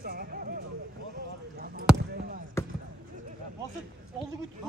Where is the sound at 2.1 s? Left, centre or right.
Right.